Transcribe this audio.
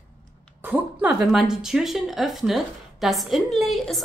Guckt mal, wenn man die Türchen öffnet, das Inlay ist